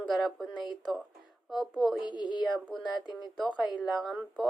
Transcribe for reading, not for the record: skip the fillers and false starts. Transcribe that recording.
Garapon na ito. Opo, iihian po natin ito. Kailangan po.